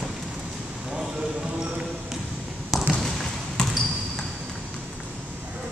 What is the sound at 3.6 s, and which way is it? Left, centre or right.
Basketball bounce, centre.